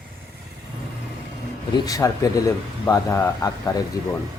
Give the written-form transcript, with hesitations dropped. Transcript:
রিকশার পেডেলে বাঁধা আক্তারের জীবন।